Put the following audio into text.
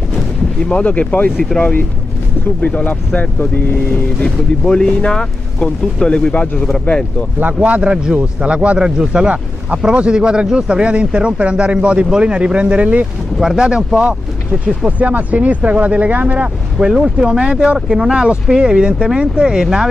In modo che poi si trovi subito l'assetto di bolina con tutto l'equipaggio sopravvento. La quadra giusta, la quadra giusta. Allora, a proposito di quadra giusta, prima di interrompere e andare in body bolina e riprendere lì, guardate un po' se ci spostiamo a sinistra con la telecamera, quell'ultimo Meteor che non ha lo SPI evidentemente e